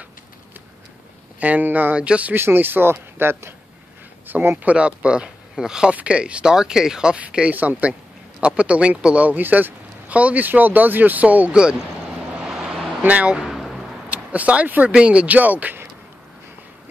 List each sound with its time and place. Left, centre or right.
1.4 s a man's voice: right
2.3 s a man's voice: right
12.4 s vehicle: centre
13.0 s a man's voice: centre
13.4 s a sound: centre
14.0 s speech: right